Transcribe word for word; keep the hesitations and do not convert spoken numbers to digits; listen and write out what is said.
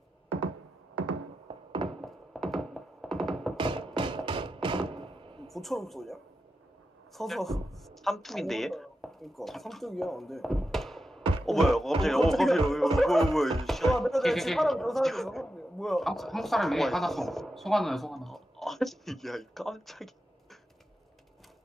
고처럼 쏘냐? 서서. 삼뚝인데 얘? 그니까 삼뚝이야 근데. 어 뭐야 깜짝이야. 어 깜짝이야. 어, 뭐야 뭐야 씨. 와 내가 내가 지금 사람 저 사람이야 저 사람이야. 뭐야? 한국, 한국 사람이네. 하나 송. 송 하나야, 송 하나. 아니 야 깜짝이야.